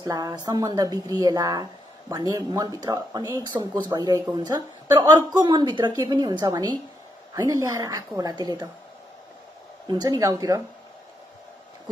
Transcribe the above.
सम्बन्ध बिग्रिएला भन्ने मनभित्र अनेक संकोच भइरहेको हुन्छ। तर अर्को मनभित्र के पनि हुन्छ भने होइन ल्याएर आएको होला त्यसले त, हुन्छ नि गाउँतिर।